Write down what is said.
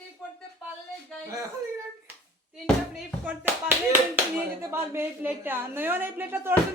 করতে পারলে গাইস, তিনটা ফ্লিপ করতে পারলে কিন্তু নিয়ে যেতে পারবে এই প্লেটটা। নয়ন, এই প্লেটটা তোর জন্য।